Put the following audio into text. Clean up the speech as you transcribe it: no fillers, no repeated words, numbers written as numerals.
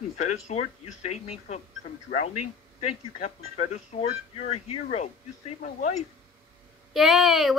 Feathersword, you saved me from drowning. Thank you, Captain Feathersword. You're a hero. You saved my life. Yay!